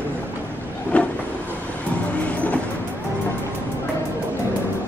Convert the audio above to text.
(no speech)